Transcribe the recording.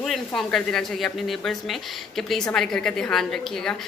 Inform कर देना चाहिए अपने नेबर्स में कि प्लीज़ हमारे घर का ध्यान रखिएगा।